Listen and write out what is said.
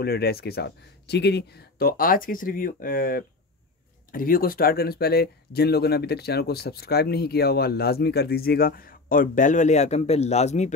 Address के साथ। ठीक है जी, तो आज के इस रिव्यू को स्टार्ट करने से पहले जिन लोगों ने अभी तक चैनल को सब्सक्राइब नहीं किया हुआ लाजमी कर दीजिएगा और बेल वाले आइकन पे लाजमी।